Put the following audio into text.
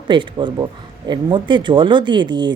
Paste করব। এর মধ্যে জলও দিয়ে।